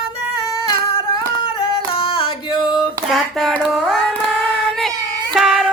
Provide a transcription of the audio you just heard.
મને હારો રે લાગ્યો. સાતડો મને સારો.